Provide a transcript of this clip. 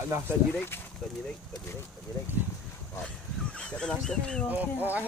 Bend your knee, bend your knee, bend your knee, bend your knee. Right. Get the nasty. Oh, hang